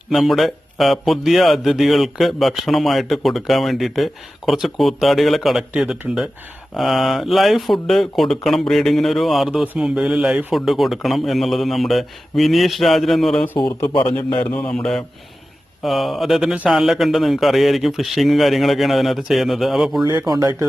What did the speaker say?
നമ്മുടെ പുതിയ അതിഥികൾക്ക് ഭക്ഷണമായിട്ട് കൊടുക്കാൻ വേണ്ടിയിട്ട് കുറച്ച് കൂത്താടികളെ കളക്ട് ചെയ്തിട്ടുണ്ട്. ലൈവ് ഫുഡ് കൊടുക്കണം, ബ്രീഡിങ്ങിന് ഒരു 6 ദിവസം മുമ്പെങ്കിലും ലൈവ് ഫുഡ് കൊടുക്കണം എന്നുള്ളത് നമ്മുടെ വിനീഷ് രാജൻ എന്ന് പറയുന്ന സുഹൃത്ത് പറഞ്ഞിട്ടുണ്ടായിരുന്നു. നമ്മുടെ അദ്ദേഹത്തിന്റെ ചാനലൊക്കെ ഉണ്ട്, നിങ്ങൾക്ക് അറിയായിരിക്കും. ഫിഷിങ്ങും കാര്യങ്ങളൊക്കെയാണ് അതിനകത്ത് ചെയ്യുന്നത്. അപ്പോൾ പുള്ളിയെ കോൺടാക്ട്.